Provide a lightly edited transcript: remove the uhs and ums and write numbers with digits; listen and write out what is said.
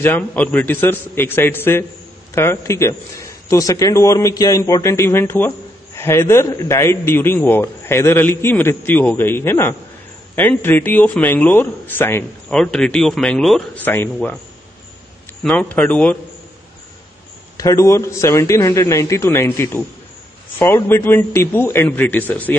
निजाम और ब्रिटिशर्स एक साइड से था, ठीक है। तो सेकेंड वॉर में क्या इंपॉर्टेंट इवेंट हुआ? Hyder died during war, Hyder Ali की मृत्यु हो गई है ना। And treaty of Mangalore sign, और treaty of Mangalore sign हुआ। Now third war 1790 to 92, fought between Tipu and Britishers.